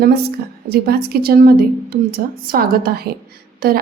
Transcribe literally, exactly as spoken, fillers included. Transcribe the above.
नमस्कार, रिभाज किचनमध्ये तुमचं स्वागत आहे. तर.